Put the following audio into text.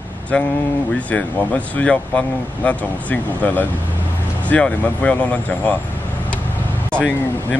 这样危险，我们是要帮那种辛苦的人，需要你们不要乱乱讲话，请你。